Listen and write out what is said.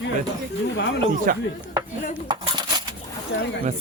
လူဘာမှမလုပ်ဘူး။